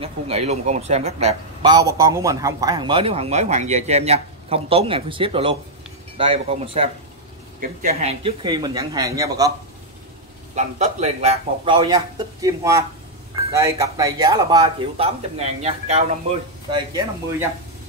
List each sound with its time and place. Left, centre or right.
0.0 s a man's voice: right
10.5 s a man's voice: right